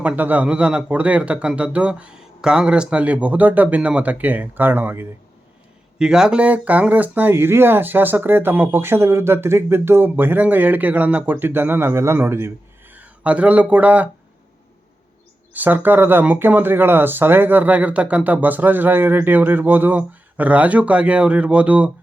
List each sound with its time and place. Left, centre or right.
0.0 s speech: right
6.0 s speech: centre; by 12.5 s right
12.9 s speech: centre
15.5 s speech: right